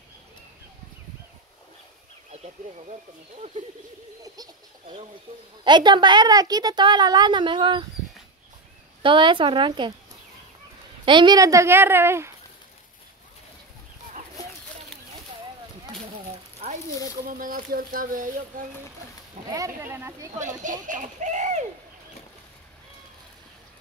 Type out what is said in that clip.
Hay que tire Roberto mejor. Ey, don R, quite toda la lana mejor. Todo eso arranque. Ey, mira, don R, ve. Ay, mire cómo me nació el cabello, Carlita. Verde, le nací con los chicos.